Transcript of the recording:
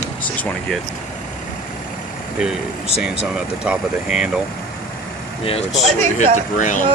So just want to get, you're saying something about the top of the handle. Yeah, it's probably where you hit the ground.